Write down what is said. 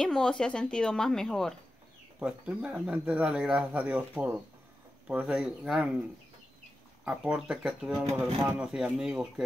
¿O se ha sentido más mejor? Pues primeramente darle gracias a Dios por ese gran aporte que tuvieron los hermanos y amigos.